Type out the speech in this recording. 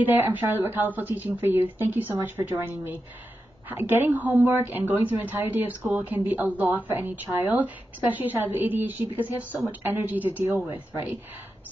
Hey there, I'm Charlotte with Colourful Teaching for You. Thank you so much for joining me. Getting homework and going through an entire day of school can be a lot for any child, especially a child with ADHD, because they have so much energy to deal with, right?